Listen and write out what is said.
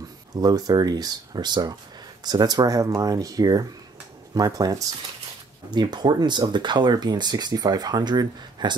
Low 30s or so. So that's where I have mine here, my plants. The importance of the color being 6500 has